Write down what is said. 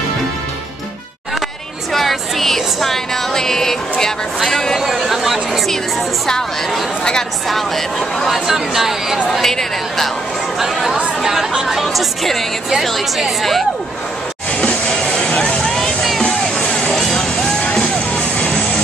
Heading to our seats finally. We have our food. I'm watching. See, this is a salad. I got a salad. Nice. They didn't though. Just kidding. It's a Philly cheesesteak.